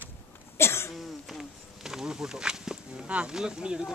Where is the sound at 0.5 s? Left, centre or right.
Left.